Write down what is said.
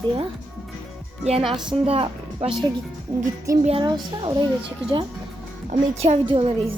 Diye. Yani aslında başka gittiğim bir yer olsa orayı da çekeceğim. Ama Ikea videoları.